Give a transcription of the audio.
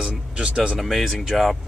just does an amazing job.